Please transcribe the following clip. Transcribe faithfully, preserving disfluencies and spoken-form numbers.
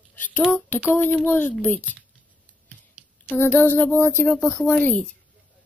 Что? Такого не может быть. Она должна была тебя похвалить.